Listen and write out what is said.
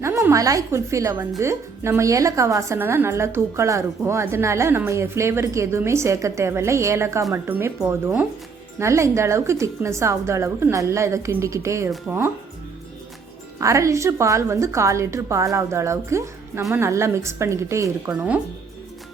நம்ம மலாய் குல்ஃபியில் வந்து நம்ம ஏலக்காய் வாசனை தான் நல்லா தூக்கலாக இருக்கும். அதனால நம்ம ஃப்ளேவருக்கு எதுவுமே சேர்க்க தேவையில்லை, ஏலக்காய் மட்டுமே போதும். நல்லா இந்த அளவுக்கு திக்னஸ் ஆகுத அளவுக்கு நல்லா இதை கிண்டிக்கிட்டே இருப்போம். அரை லிட்ரு பால் வந்து 1/4 லிட்ரு பால் ஆகுத அளவுக்கு நம்ம நல்லா மிக்ஸ் பண்ணிக்கிட்டே இருக்கணும்.